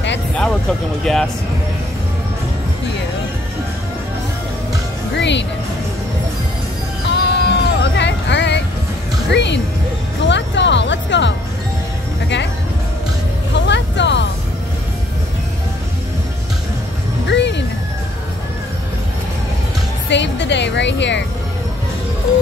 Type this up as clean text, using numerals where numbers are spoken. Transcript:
Now we're cooking with gas. You. Green. Oh, okay. All right. Green. Collect all. Let's go. Okay. Collect all. Green. Save the day right here.